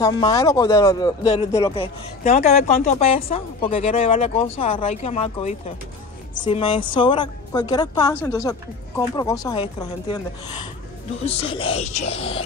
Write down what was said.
Más de lo que tengo que ver cuánto pesa, porque quiero llevarle cosas a Raiko y a Marco, ¿viste? Si me sobra cualquier espacio, entonces compro cosas extras, ¿entiendes? Dulce leche.